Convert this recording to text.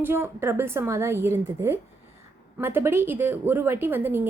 கொஞ்சம் ட்ரபிள்சமாக தான் இருந்தது. மற்றபடி இது ஒரு வாட்டி வந்து நீங்கள்